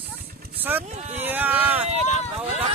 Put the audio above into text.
Set, iya. Oh,